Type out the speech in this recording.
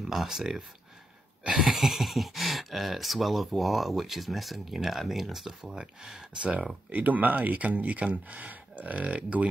Massive swell of water which is missing, you know what I mean, and stuff like. So it don't matter, you can go.